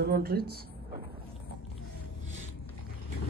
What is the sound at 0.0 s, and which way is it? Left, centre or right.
Speech, right.